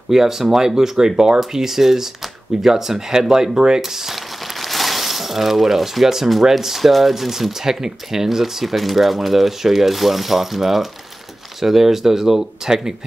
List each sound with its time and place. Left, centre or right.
0.1 s speech: centre
1.4 s speech: centre
3.8 s a sound: centre
6.0 s speech: centre